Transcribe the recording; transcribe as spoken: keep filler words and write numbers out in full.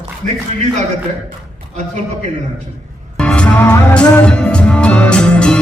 Next release ಆಗುತ್ತೆ, ಅದು ಸ್ವಲ್ಪ ಕೇಳೋಣ ಆಕ್ಚುಲಿ.